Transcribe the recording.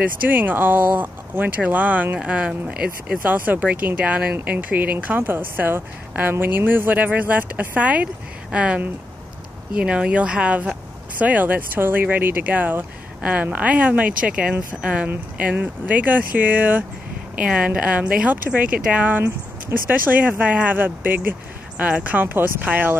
It's doing all winter long. It's also breaking down and creating compost. So when you move whatever's left aside, you know, you'll have soil that's totally ready to go. I have my chickens, and they go through and they help to break it down, especially if I have a big compost pile.